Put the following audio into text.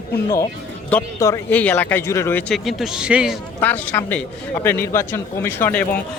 পূর্ণ দপ্তর এই এলাকায় জুড়ে রয়েছে, কিন্তু তার সামনে আপনার নির্বাচন কমিশন এবং